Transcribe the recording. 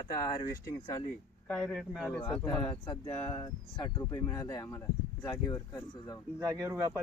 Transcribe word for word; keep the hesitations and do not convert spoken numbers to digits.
आता हार्वेस्टिंग चालू आहे. काय रेट मिळाले हो, सर तुम्हाला? आता सध्या साठ रुपये मिळाले आम्हाला जागेवर खर्च जाऊन. जागेवर व्यापारी.